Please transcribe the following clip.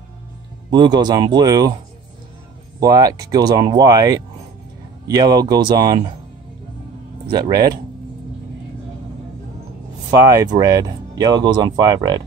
Blue goes on blue, black goes on white, yellow goes on, is that red? 5 red. Yellow goes on 5 red.